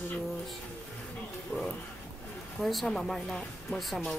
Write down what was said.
Videos. Well, most time I might not. Most time I